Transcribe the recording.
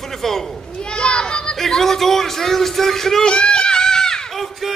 Van de vogel? Ja! Ik wil het horen, zijn jullie sterk genoeg? Ja! Oké.